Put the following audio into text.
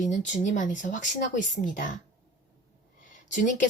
우리는 주님 안에서 확신하고 있습니다. 주님께서